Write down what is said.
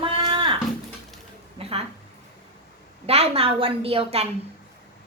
มาก นะคะ ได้มาวันเดียวกัน